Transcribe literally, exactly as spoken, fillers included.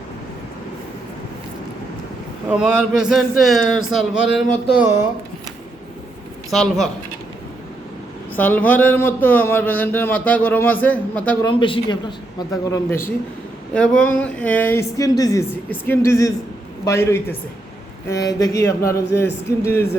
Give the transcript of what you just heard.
আমার পেশেন্টের সালফারের মতো, সালফার সালফারের মতো আমার পেশেন্টের মাথা গরম আছে, মাথা গরম বেশি কি আপনার? মাথা গরম বেশি এবং skin disease, skin disease বাইর হইতেছে। দেখি আপনার ওই যে স্কিন ডিজিজ।